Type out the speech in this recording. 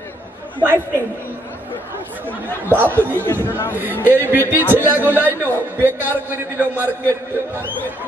Boyfriend. বাপরে, এই বিটি ছেলেগুলাই না বেকার করে দিল মার্কেট।